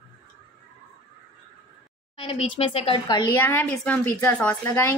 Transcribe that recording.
मैंने बीच में से कट कर लिया है। अब इसमें हम पिज़्ज़ा सॉस लगाएंगे।